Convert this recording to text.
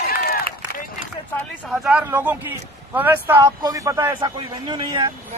35 से 40 हजार लोगों की व्यवस्था, आपको भी पता है, ऐसा कोई वेन्यू नहीं है।